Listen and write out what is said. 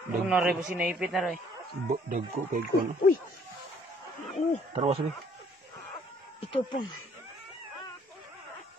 Ano rin sinaipit na rin. Dagko kay kuan. Uy. Oh, Tarawas ni. Ito po.